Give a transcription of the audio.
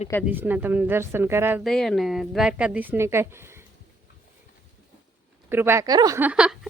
દ્વારકાધીશના તમને દર્શન કરાવી દઈએ અને દ્વારકાધીશને કઈ કૃપા કરો.